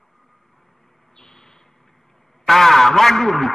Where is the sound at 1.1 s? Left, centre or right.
Centre.